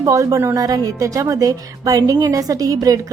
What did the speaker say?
Ball बनवणार आहे, त्याच्यामध्ये बाइंडिंग येण्यासाठी ही ब्रेड.